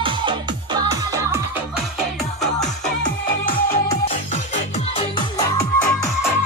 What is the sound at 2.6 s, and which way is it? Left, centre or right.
Music, centre.